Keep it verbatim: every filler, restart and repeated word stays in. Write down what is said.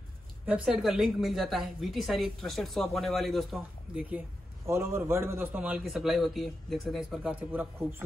Website का link मिल जाता है। वीटी साड़ी एक ट्रस्टेड शॉप होने वाली दोस्तों। देखिए all over world में दोस्तों माल की सप्लाई होती है। देख सकते हैं इस प्रकार से पूरा खूबसूरत।